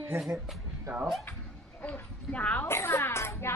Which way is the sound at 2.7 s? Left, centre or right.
Left.